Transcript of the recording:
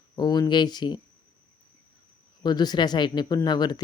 ओवून घ्यायची व दुसऱ्या साईडने पुन्हा वरती.